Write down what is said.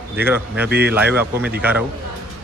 देख रहा हूँ मैं अभी लाइव आपको मैं दिखा रहा हूँ।